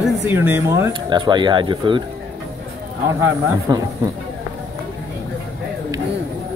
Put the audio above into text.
Didn't see your name on it. That's why you hide your food? I don't hide my food.